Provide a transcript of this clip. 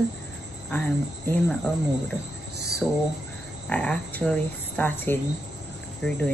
I'm in a mood. So I actually started redoing.